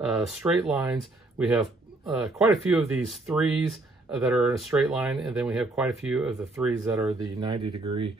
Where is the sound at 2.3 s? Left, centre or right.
Centre.